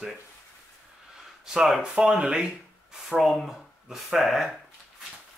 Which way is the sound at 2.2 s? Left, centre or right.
Centre.